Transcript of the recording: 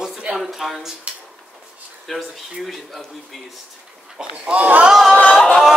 Once upon a time, there was a huge and ugly beast.